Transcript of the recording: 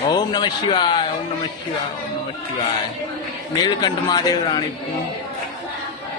ઓમ નમઃ શિવાય, ઓમ નમઃ શિવાય, ઓમ નમઃ શિવાય. નીલકંઠ મહાદેવ રાણીપનું.